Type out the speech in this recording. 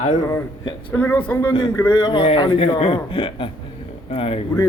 아유. 최민호 성도님 그래야 예. 아니까. 아이고. 우리.